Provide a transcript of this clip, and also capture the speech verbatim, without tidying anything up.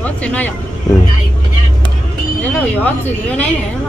Ừ. Nó là gió từ này.